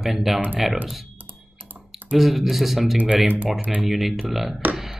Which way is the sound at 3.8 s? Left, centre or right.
Centre.